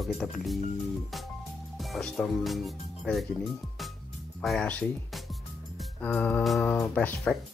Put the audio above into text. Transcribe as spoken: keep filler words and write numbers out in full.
Kita beli kostum kayak gini, variasi eh, perfect.